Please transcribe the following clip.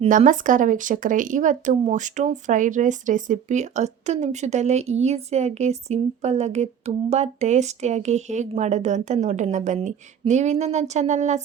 ನಮಸ್ಕಾರ ವೀಕ್ಷಕರೇ, ಇವತ್ತು mushroom fried rice recipe 10 ನಿಮಿಷದಲ್ಲೇ ಈಸಿಯಾಗಿ, ಸಿಂಪಲ್ಲಾಗಿ, ತುಂಬ ಟೇಸ್ಟಿಯಾಗಿ ಹೇಗೆ ಮಾಡೋದು ಅಂತ ನೋಡೋಣ ಬನ್ನಿ. ನೀವಿನ್ನೂ ನನ್ನ ಚಾನಲ್ನ